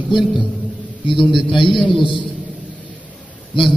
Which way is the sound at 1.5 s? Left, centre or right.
Centre.